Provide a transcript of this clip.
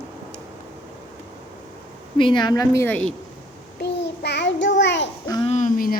มีน้ำแล้วมีอะไรอีก มีปลาด้วย มีน้